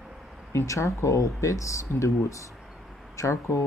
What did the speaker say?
In charcoal pits in the woods. Charcoal.